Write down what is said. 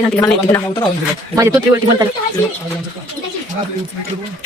सांगते मला येते ना. माझ्या तोत्रीवरती बोलताना.